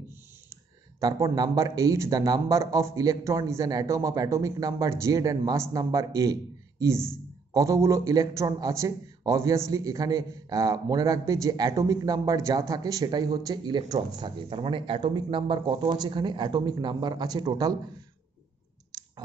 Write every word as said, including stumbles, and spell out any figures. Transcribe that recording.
তারপর number eight, the number of electron is an atom of atomic number Z and mass number A is. কতগুলো electron আছে? Obviously এখানে মনে রাখবে যে অ্যাটমিক নাম্বার যা থাকে সেটাই হচ্ছে ইলেকট্রন থাকে। তার মানে অ্যাটমিক নাম্বার কত আছে এখানে? অ্যাটমিক নাম্বার আছে টোটাল।